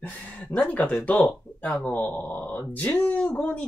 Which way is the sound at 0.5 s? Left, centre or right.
Centre.